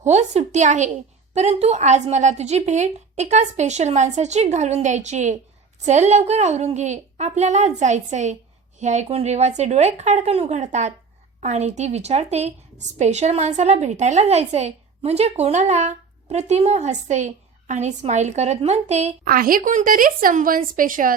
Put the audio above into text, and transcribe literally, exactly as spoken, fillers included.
हो, सुट्टी आहे, परंतु आज मला तुझी भेट एका स्पेशल माणसाची घालून द्यायची आहे. चल लवकर आवरून घे, आपल्याला जायचंय. हे ऐकून रेवाचे डोळे खाडकन उघडतात आणि ती विचारते, स्पेशल माणसाला भेटायला जायचंय म्हणजे कोणाला? प्रतिमा हसते आणि स्माईल करत म्हणते, आहे कोणतरी समवन स्पेशल.